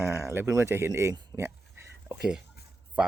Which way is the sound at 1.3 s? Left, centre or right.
Right.